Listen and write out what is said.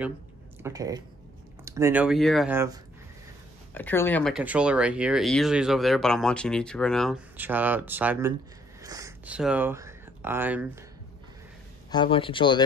Okay. Then over here I currently have my controller right here. It usually is over there, but I'm watching YouTube right now. Shout out Sidemen. So I'm have my controller there.